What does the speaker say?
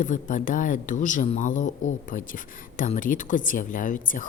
Випадає дуже мало опадів, там рідко з'являються.